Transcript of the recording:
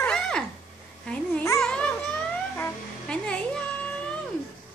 หายเหนื่อยยัง หายเหนื่อยยัง